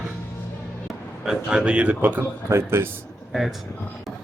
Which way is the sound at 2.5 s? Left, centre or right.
Right.